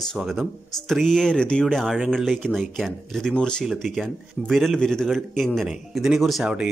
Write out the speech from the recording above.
സ്വാഗതം. സ്ത്രീയെ രതിയുടെ ആഴങ്ങളിലേക്ക് നയിക്കാൻ, രതിമൂർച്ചയിലെത്തിക്കാൻ വിരൽ വിരുതുകൾ എങ്ങനെ? ഇതിനെക്കുറിച്ചാവട്ടെ.